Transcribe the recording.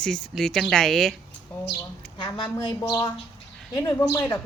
หรือจั่งใด โอ้ ถามว่าเมื่อยบ่ ยายหนุ่ยบ่เมื่อยดอก